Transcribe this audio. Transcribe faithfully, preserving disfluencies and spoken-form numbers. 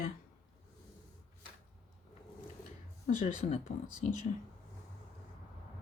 Nasz rysunek pomocniczy.